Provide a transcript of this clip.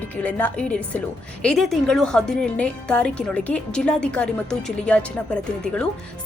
ಬೇಡಿಕೆಗಳನ್ನು ಈಡೇರಿಸಲು ಇದೇ ತಿಂಗಳು 17ನೇ ತಾರೀಕಿನೊಳಗೆ ಜಿಲ್ಲಾಧಿಕಾರಿ ಮತ್ತು ಜಿಲ್ಲೆಯ ಜನಪ್ರತಿನಿಧಿಗಳು.